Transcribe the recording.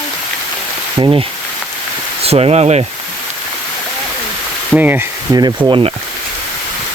นี่นี่ สวยมากเลย นี่ไง อยู่ในโพนอ่ะ